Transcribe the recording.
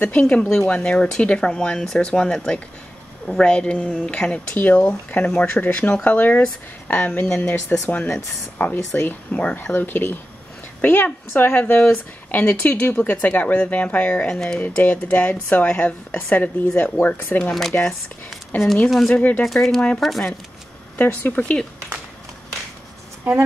The pink and blue one, there were two different ones. There's one that's like red and kind of teal, kind of more traditional colors. And then there's this one that's obviously more Hello Kitty. But yeah, so I have those, and the two duplicates I got were the Vampire and the Day of the Dead, so I have a set of these at work sitting on my desk. And then these ones are here decorating my apartment. They're super cute. And then